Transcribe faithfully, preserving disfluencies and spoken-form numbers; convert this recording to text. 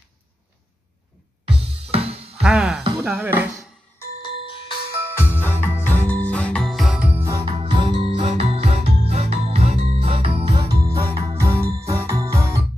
Nah, udah beres.